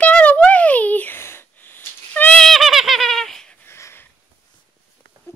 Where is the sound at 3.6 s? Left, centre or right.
Left.